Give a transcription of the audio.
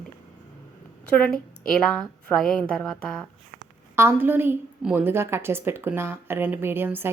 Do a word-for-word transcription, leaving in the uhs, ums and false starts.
చూడండి, ఇలా ఫ్రై అయిన తర్వాత అందులోని ముందుగా కట్ చేసి పెట్టుకున్న రెండు మీడియం సైజ్.